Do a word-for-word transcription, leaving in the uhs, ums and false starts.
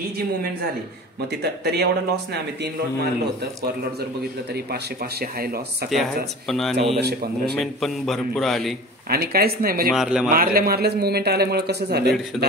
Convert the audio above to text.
ही जी movement झाली, मग तिथं तरी एवढा लॉस नाही. आम्ही तीन लॉट मारलं होतं. पर लॉट जर बघितलं तरी पाचशे पाचशे हाय लॉस. ते आहेच, पण आणि चौदाशे पंधराशे. मुवमेंट पण भरपूर आली. आणि काहीच नाही, म्हणजे मारल्या मारल्या. मारल्या मारल्याच मुवमेंट आल्यामुळे कसं झालं. दीडशे.